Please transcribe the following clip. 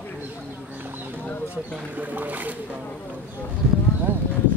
हैं?